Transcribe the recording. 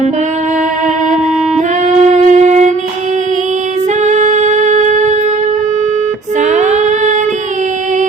प ध नि सा सा नि।